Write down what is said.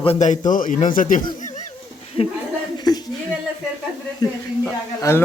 ಬಂದಾಯ್ತು ಇನ್ನೊಂದ್ಸತಿ. ನೀವೆಲ್ಲ ಸೇರ್ಕಂದ್ರೆ ತಿಂಡಿ ಆಗಲ್ಲ. ಅಲ್ಲಿ.